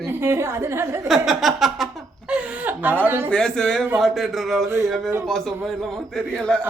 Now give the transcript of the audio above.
அதனால நானும் பேசவே மாட்டேன்றனாலதான் என் மேல பாசமா இல்லாம தெரியல.